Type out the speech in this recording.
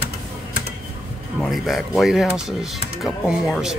Money back White Houses, a couple more.